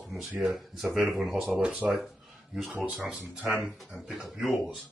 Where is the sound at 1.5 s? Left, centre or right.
Centre.